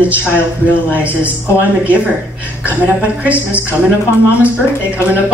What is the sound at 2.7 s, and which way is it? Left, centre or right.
A woman's voice, right.